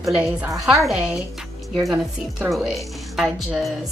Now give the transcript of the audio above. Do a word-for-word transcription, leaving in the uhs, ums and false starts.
Blaze or Heartache, you're gonna see through it. I just